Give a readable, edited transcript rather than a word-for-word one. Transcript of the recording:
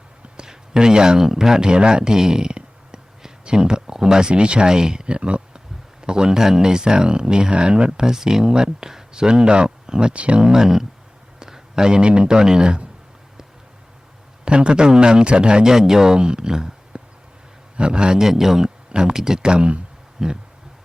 ยกตัวอย่างพระเถระที่ เช่นครูบาศรีวิชัย พระคุณท่านได้สร้างวิหารวัดพระสิงห์วัดสวนดอกวัดเชียงมั่น อะไรอย่างนี้เป็นต้นนี่นะ ท่านก็ต้องนำศรัทธาญาติโยมนะ พาญาติโยมทำกิจกรรมนะ